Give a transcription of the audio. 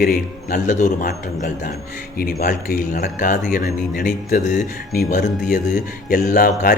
நல்லதொரு மாற்றங்கள் தான். இனி வாழ்க்கையில் நடக்காது என நீ நினைத்தது, நீ வருந்தியது எல்லா காரிய.